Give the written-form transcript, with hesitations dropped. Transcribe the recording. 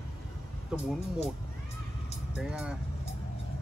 Tôi muốn một cái.